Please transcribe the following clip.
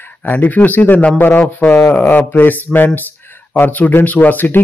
And if you see the number of placements or students who are sitting